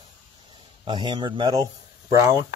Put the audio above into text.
A hammered metal, brown.